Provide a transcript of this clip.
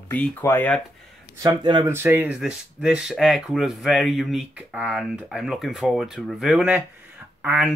BeQuiet. Something I will say is this air cooler is very unique and I'm looking forward to reviewing it. And